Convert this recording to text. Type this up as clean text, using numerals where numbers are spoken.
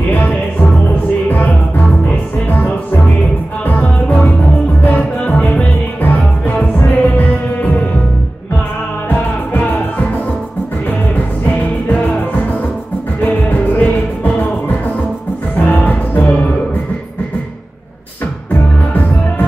Tienes música, ese no sé qué, amargo y dulce de América per se. Maracas, mecidas del ritmo, sabor.